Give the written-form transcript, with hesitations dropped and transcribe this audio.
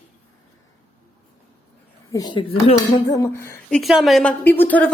Hiç de güzel olmadı ama. İkram Meryem bak bir bu tarafa.